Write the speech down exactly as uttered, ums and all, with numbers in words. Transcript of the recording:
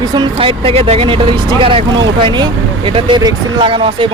পিছন সাইড থেকে দেখেন, এটার স্টিকার এখনো ওঠায়নি, এটাতে রেক্সিন লাগানো আছে।